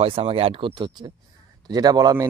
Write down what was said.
Voice আমাকে add করতে হচ্ছে। তো যেটা বলা মেন।